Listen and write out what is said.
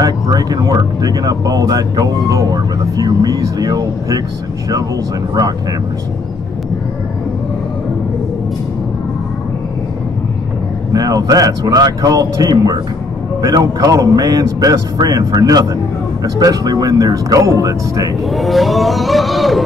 Back-breaking work digging up all that gold ore with a few measly old picks and shovels and rock hammers. Now that's what I call teamwork. They don't call a man's best friend for nothing, especially when there's gold at stake.